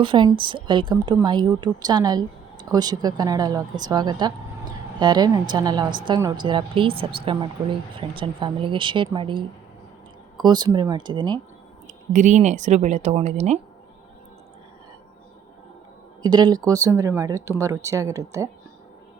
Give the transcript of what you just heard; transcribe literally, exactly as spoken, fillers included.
Friends, welcome to my YouTube channel Hoshika Kannada ವ್ಲಾಗ್ಗೆ ಸ್ವಾಗತ. ಯಾರೇ ನನ್ನ ಚಾನಲ್ ಹೊಸ್ದಾಗಿ ನೋಡ್ತಿದ್ದೀರಾ, ಪ್ಲೀಸ್ ಸಬ್ಸ್ಕ್ರೈಬ್ ಮಾಡ್ಕೊಳ್ಳಿ, ಫ್ರೆಂಡ್ಸ್ ಆ್ಯಂಡ್ ಫ್ಯಾಮಿಲಿಗೆ ಶೇರ್ ಮಾಡಿ. ಕೋಸಂಬರಿ ಮಾಡ್ತಿದ್ದೀನಿ. ಗ್ರೀನ್ ಹೆಸರು ಬೇಳೆ ತೊಗೊಂಡಿದ್ದೀನಿ. ಇದರಲ್ಲಿ ಕೋಸಂಬರಿ ಮಾಡಿದ್ರೆ ತುಂಬ ರುಚಿಯಾಗಿರುತ್ತೆ.